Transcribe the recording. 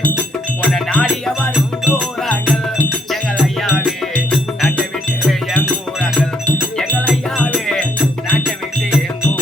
உன்னை நாடிய வரும் தூரங்கள் எங்கள் ஐயாவே நாட்டை விட்டு எங்கூரங்கள், எங்கள் ஐயாவே நாட்டை விட்டு.